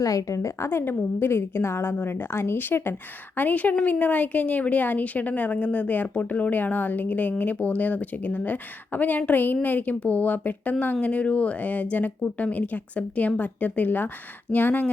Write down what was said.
ആയിട്ടുണ്ട്. അതെന്റെ മുമ്പിലിരിക്കുന്ന ആളാന്ന് പറയുന്നുണ്ട് അനീഷേട്ടൻ. അനീഷേട്ടൻ വിന്നറായി കഴിഞ്ഞാൽ എവിടെയാണ് അനീഷേട്ടൻ ഇറങ്ങുന്നത്? എയർപോർട്ടിലൂടെയാണോ അല്ലെങ്കിൽ എങ്ങനെ പോകുന്നതെന്നൊക്കെ ചോദിക്കുന്നുണ്ട്. അപ്പോൾ ഞാൻ ട്രെയിനിനായിരിക്കും പോവുക, പെട്ടെന്ന് അങ്ങനെ ഒരു ജനക്കൂട്ടം എനിക്ക് അക്സെപ്റ്റ് ചെയ്യാൻ പറ്റത്തില്ല, ഞാനങ്ങനെ.